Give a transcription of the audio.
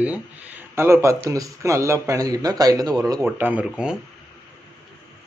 நல்லா ஒரு 10 நிமிஷத்துக்கு நல்லா பிணைஞ்சிக்கிட்டா கையிலேருந்து ஓரளவுக்கு ஒட்டாமல் இருக்கும்.